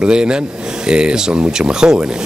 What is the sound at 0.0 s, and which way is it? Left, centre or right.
Speech, centre.